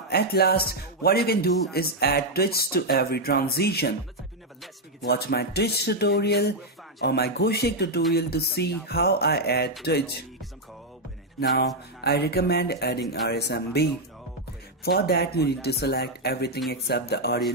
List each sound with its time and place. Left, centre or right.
0.1 s speech: left
5.0 s speech: left
11.3 s speech: left
14.9 s speech: left